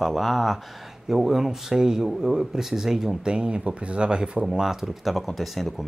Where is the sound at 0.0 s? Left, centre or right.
Centre.